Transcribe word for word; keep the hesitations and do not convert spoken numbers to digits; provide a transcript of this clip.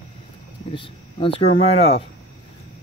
You just unscrew them right off.